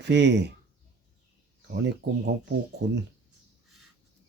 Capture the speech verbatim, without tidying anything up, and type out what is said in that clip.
ฟรี เขาในกลุ่มของปู่ขุน